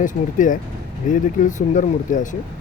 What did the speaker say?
गणेश मूर्ती आहे, ही देखील सुंदर मूर्ती आहे अशी.